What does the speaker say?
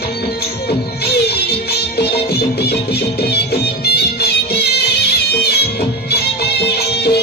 (no speech)